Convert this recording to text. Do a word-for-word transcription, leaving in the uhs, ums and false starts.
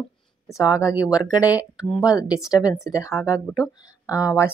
So ಹಾಗಾಗಿ ಹೊರ್ಗಡೆ ತುಂಬ ಡಿಸ್ಟರ್ಬೆನ್ಸ್ ಇದೆ, ಹಾಗಾಗ್ಬಿಟ್ಟು ವಾಯ್ಸ್.